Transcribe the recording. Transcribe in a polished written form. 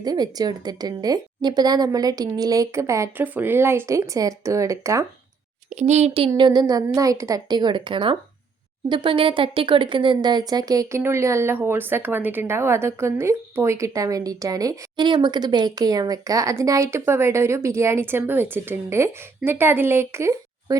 ഇത് വെച്ച് കൊടുത്തിട്ടുണ്ട്. ഇനിയിപ്പോൾ ഇതാ നമ്മുടെ ടിന്നിലേക്ക് ബാറ്റർ ഫുള്ളായിട്ട് ചേർത്ത് കൊടുക്കാം. ഇനി ഈ ടിന്നൊന്ന് നന്നായിട്ട് തട്ടി കൊടുക്കണം. ഇതിപ്പോൾ ഇങ്ങനെ തട്ടി കൊടുക്കുന്നത് എന്താ വെച്ചാൽ കേക്കിന്റെ ഉള്ളിൽ നല്ല ഹോൾസൊക്കെ വന്നിട്ടുണ്ടാവും, അതൊക്കെ ഒന്ന് പോയി കിട്ടാൻ വേണ്ടിയിട്ടാണ്. ഇനി നമുക്കിത് ബേക്ക് ചെയ്യാൻ വെക്കാം. അതിനായിട്ട് ഇപ്പോൾ ഇവിടെ ഒരു ബിരിയാണി ചെമ്പ് വെച്ചിട്ടുണ്ട്. എന്നിട്ട് അതിലേക്ക് ഒരു